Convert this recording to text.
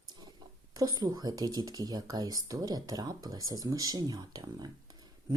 Прослухайте, дітки, яка історія трапилася з мишенятами.